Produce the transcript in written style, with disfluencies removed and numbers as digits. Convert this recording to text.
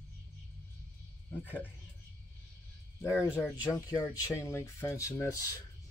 Okay, there is our junkyard chain link fence, and that's